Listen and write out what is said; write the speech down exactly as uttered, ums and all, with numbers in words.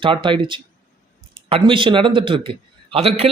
Start ஆயிடுச்சு. Admission நடந்துட்டு இருக்கு. அதற்கு.